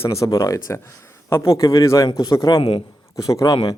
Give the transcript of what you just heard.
Це не собирається. А поки вирізаємо кусок рами.